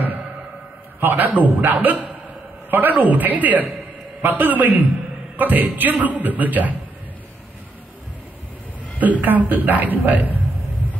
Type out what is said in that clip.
Họ đã đủ đạo đức, họ đã đủ thánh thiện và tự mình có thể chiếm hữu được nước trời. Tự cao tự đại như vậy.